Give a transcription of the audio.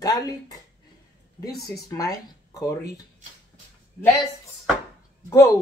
Garlic. This is my curry. Let's go.